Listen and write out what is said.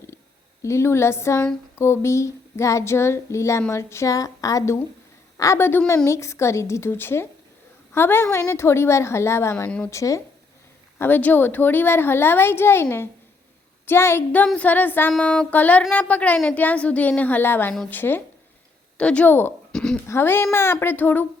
લીલું લસણ, કોબી, ગાજર, લીલા મરચાં, આદું, આ બધું મેં મિક્સ કરી દીધું છે. હવે હું એને થોડીવાર હલાવવાનું છે. હવે જુઓ, થોડીવાર હલાવાઈ જાય ને, જ્યાં એકદમ સરસ આમ કલર ના પકડાય ને ત્યાં સુધી એને હલાવવાનું છે. તો જુઓ, હવે એમાં આપણે થોડું